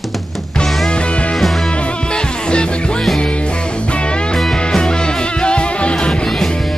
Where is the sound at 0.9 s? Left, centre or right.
Left.